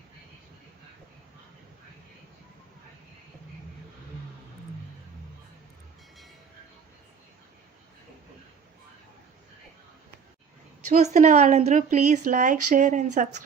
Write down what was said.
చూస్తున్న వాళ్ళందరూ please like, share and subscribe.